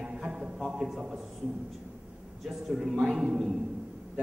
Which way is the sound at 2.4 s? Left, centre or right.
Centre.